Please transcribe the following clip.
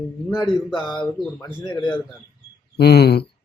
முன்னாடி இருந்தா வந்து ஒரு மனுஷனே கிடையாது. நான்.